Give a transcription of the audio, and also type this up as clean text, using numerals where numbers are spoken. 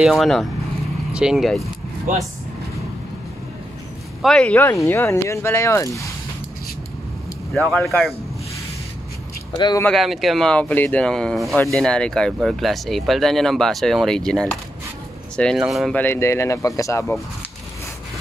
Yung ano, chain guide. Boss. Oy, yun pala yun. Local carb. Pagka gumagamit kayo mga kapulido ng ordinary carb or class A, palitan nyo ng baso yung original. So yun lang naman pala yung dahilan ng pagkasabog.